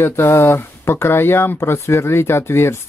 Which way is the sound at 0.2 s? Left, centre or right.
Left.